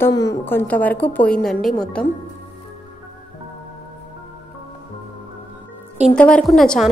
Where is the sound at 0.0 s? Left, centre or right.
Centre.